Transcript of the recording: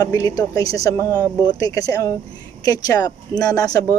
Mabili to kaysa sa mga bote kasi ang ketchup na nasa bote.